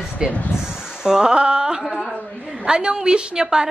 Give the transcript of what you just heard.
Wow! Anong wish niyo para